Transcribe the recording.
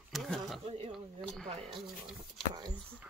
Yeah, I thought you were gonna buy animals. Fine.